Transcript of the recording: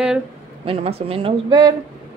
Bueno, más o menos ver.